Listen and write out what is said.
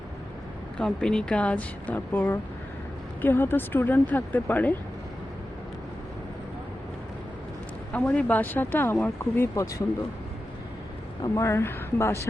Company কাজ, তারপর কেউ হয়তো স্টুডেন্ট থাকতে পারে। আমার এই বাসাটা আমার খুবই পছন্দ। আমার বাসা।